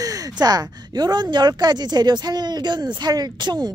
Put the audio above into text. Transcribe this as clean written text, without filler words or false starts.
자, 요런 10가지 재료 살균, 살충.